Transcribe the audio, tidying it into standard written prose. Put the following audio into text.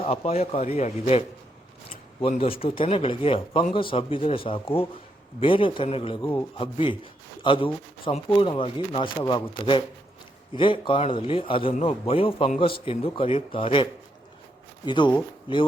ಅಪಾಯಕಾರಿಯಾಗಿದೆ. ಒಂದಷ್ಟು ತೆನೆಗಳಿಗೆ ಫಂಗಸ್ ಹಬ್ಬಿದರೆ ಸಾಕು, ಬೇರೆ ತೆನೆಗಳಿಗೂ ಹಬ್ಬಿ ಅದು ಸಂಪೂರ್ಣವಾಗಿ ನಾಶವಾಗುತ್ತದೆ. ಇದೇ ಕಾರಣದಲ್ಲಿ ಅದನ್ನು ಬಯೋಫಂಗಸ್ ಎಂದು ಕರೆಯುತ್ತಾರೆ. ಇದು.